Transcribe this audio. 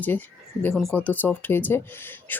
যে দেখুন কত সফট হয়েছে।